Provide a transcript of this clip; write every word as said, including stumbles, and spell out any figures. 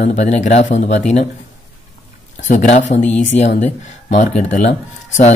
வந்து பார்த்தீங்கன்னா கிராஃப் வந்து பார்த்தீங்கன்னா ஸோ கிராஃப் வந்து ஈஸியாக வந்து மார்க் எடுத்துடலாம். ஸோ.